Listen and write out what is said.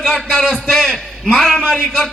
ઘાટના રસ્તે મારામારી.